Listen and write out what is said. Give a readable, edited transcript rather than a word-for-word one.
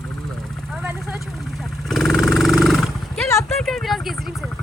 Ama ben de sana çok gideceğim. Gel atla arkama, biraz gezdireyim seni.